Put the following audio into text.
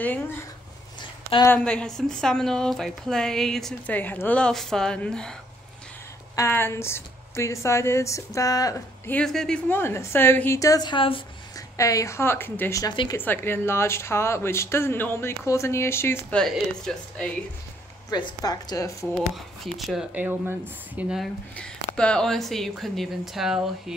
They had some Saminal, they played, they had a lot of fun, and we decided that he was going to be the one. So he does have a heart condition. I think it's like an enlarged heart, which doesn't normally cause any issues, but it is just a risk factor for future ailments, you know. But honestly, you couldn't even tell.